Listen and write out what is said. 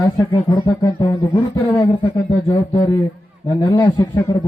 ರಾಷ್ಟ್ರಕ್ಕೆ ಕೊಡ್ತಕ್ಕಂಥ ಒಂದು ಗುರುತರವಾಗಿರ್ತಕ್ಕಂಥ ಜವಾಬ್ದಾರಿ ನನ್ನೆಲ್ಲ ಶಿಕ್ಷಕರ.